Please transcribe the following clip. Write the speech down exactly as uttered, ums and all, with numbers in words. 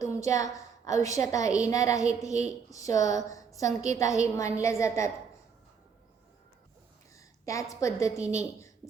तुमच्या आयुष्यात येणार आहेत हे श संकेत आहे मानल्या जातात. त्याच पद्धतीने.